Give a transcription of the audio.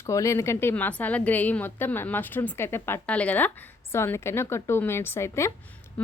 ఎందుకంటే ఈ మసాలా గ్రేవీ మొత్తం మష్రూమ్స్కి అయితే పట్టాలి కదా. సో అందుకని ఒక 2 మినిట్స్ అయితే.